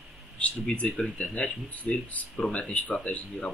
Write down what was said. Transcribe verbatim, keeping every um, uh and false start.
Distribuídos aí pela internet, muitos deles prometem estratégias mirabolantes.